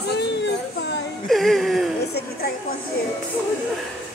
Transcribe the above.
Esse aqui entrega quanto dinheiro?